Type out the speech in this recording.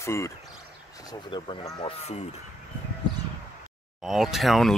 Food. She's over there bringing up more food. Small town.